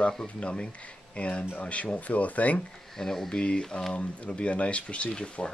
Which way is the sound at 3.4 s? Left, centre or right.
Left.